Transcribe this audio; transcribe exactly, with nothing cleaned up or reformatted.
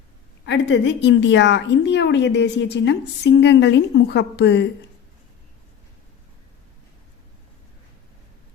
அடுத்தது இந்தியா. இந்தியாவுடைய தேசிய சின்னம் சிங்கங்களின் முகப்பு.